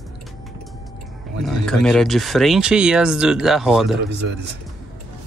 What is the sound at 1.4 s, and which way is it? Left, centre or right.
Speech, centre.